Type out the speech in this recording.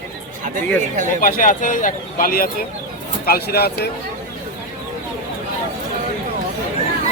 ঠিক আছে। ও পাশে আছে এক বালি আছে, কালশিরা আছে।